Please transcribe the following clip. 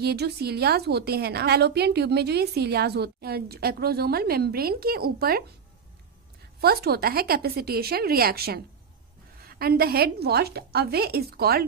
ये जो सीलियाज होते हैं ना फैलोपियन ट्यूब में, जो ये सीलियाज होते हैं एक्रोसोमल मेम्ब्रेन के ऊपर, फर्स्ट होता है capacitation reaction and the head washed away is called।